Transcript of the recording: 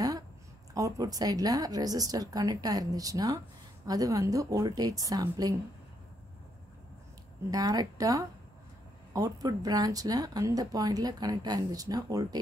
Output சைடில் resistor connect ஆயிருந்துச்சுன்னா அது வந்து வோல்டேஜ் சாம்பிளிங். டைரெக்டாக அவுட்புட் பிரான்ச்சில் அந்த பாயிண்டில் கனெக்ட் ஆயிருந்துச்சுன்னா வோல்டேஜ்.